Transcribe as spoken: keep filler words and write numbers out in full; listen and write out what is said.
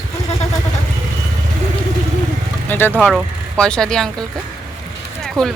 এটা ধরো, পয়সা দিয়ে আঙ্কেলকে খুলবে।